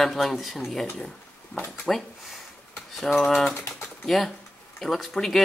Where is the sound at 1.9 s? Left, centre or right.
Centre.